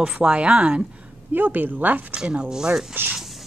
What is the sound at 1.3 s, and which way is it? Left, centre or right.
Speech, right.